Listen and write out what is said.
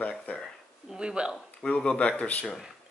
Back there. We will. We will go back there soon.